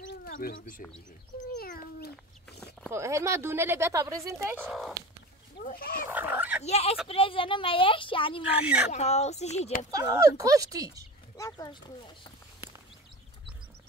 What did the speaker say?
بشه. خب هل ما دونه لبیا تا بریزین تش؟ یه اسپری زنم ایش یعنی من تاوسی جبتو. کشتیش. نکشتیش.